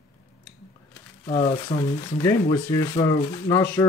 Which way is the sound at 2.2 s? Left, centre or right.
Centre.